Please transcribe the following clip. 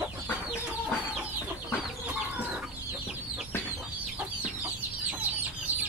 (no speech)